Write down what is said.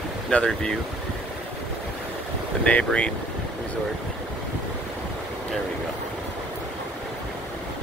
Another view. The neighboring resort. There we go.